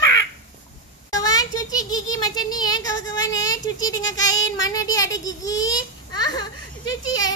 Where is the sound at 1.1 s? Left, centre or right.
Centre.